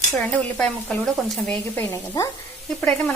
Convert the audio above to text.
చూడండి, ఉల్లిపాయ ముక్కలు కూడా కొంచెం వేగిపోయినాయి కదా. ఇప్పుడైతే మనం